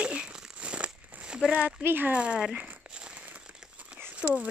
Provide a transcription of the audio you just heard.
Berat vi har.